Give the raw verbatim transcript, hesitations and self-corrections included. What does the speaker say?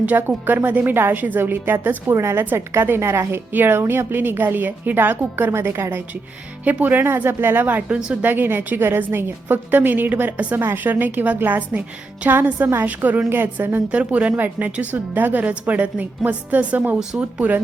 ज्या कुकरमध्ये मी डाळ शिजवली त्यातच पुरणाला चटका देणार आहे. येळवणी आपली निघाली आहे, ही डाळ कुकरमध्ये काढायची. हे पुरण आज आपल्याला वाटून सुद्धा घेण्याची गरज नाही आहे. फक्त मिनिटभर असं मॅशरने किंवा ग्लासने छान असं मॅश करून घ्यायचं. नंतर पुरण वाटण्याची सुद्धा गरज पडत नाही. मस्त असं मौसूद पुरण.